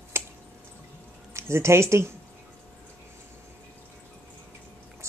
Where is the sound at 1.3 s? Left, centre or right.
Right.